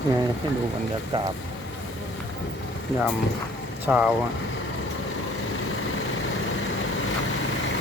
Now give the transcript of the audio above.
ไงให้ดูบรรยากาศ ยามเช้าอะ